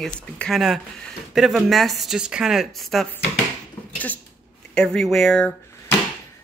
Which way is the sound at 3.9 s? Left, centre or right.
Centre.